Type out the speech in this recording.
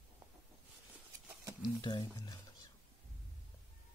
Diagonals.